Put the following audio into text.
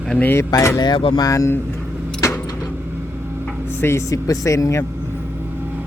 อันนี้ไปแล้วประมาณ 40%ครับ